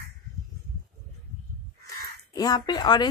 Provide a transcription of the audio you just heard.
यहाँ पे ऑरेंज।